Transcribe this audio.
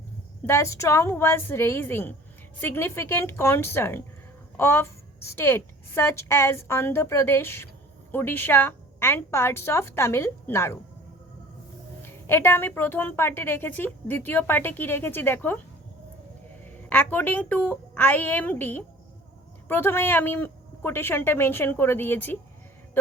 The storm was raising significant concern of state such as Andhra Pradesh, Odisha and parts of Tamil Nadu. এটা আমি প্রথম পার্টে রেখেছি। দ্বিতীয় পার্টে কি রেখেছি দেখো। According to IMD, প্রথমেই আমি কোটেশনটা মেনশন করে দিয়েছি। তো।